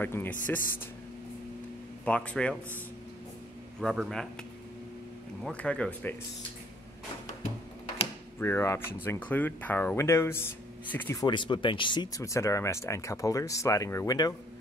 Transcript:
Parking assist, box rails, rubber mat, and more cargo space. Rear options include power windows, 60/40 split bench seats with center armrest and cup holders, sliding rear window,